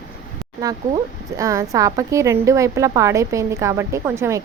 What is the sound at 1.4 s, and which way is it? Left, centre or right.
A woman's voice, centre.